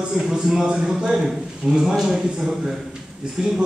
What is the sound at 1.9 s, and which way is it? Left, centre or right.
A man's voice, centre.